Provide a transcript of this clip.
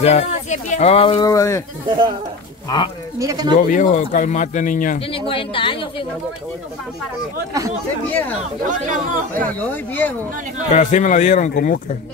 Ya. Ah, yo viejo, cálmate, niña. Tiene 40 años, hijo. Soy vieja. Yo soy viejo. Pero así me la dieron con mosca.